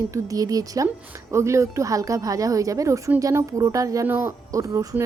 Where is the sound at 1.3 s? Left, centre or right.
Right.